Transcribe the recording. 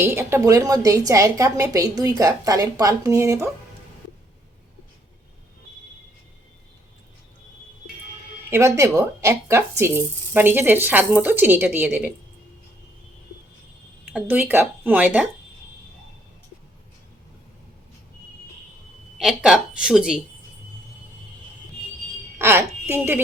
এই একটা বোলের মধ্যেই চায়ের কাপ মেপেই 2 কাপ তালের পাল্প নিয়ে নেব। এবার দেব 1 কাপ চিনি, বা নিজেদের স্বাদ মতো চিনিটা দিয়ে দেবেন। আর 2 কাপ ময়দা, 1 কাপ সুজি আর 3 টেবিল।